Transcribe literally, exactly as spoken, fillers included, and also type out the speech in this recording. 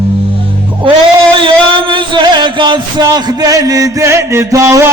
Oy ömüze katsak deli deli dava.